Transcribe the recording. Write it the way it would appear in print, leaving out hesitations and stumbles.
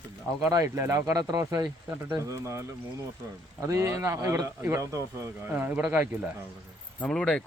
Avocado ആയിട്ടില്ല. Avocado എത്ര വർഷമായി നട്ടിട്ട്? അത് 4-3 വർഷമായിട്ട്. അത് ഈ അഞ്ചാമത്തെ വർഷം അത് കായ. ഇവിടെ കായ്ക്കില്ലേ? അവിടെ. നമ്മളിവിടെ.